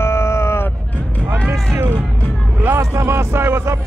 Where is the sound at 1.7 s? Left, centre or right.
Right.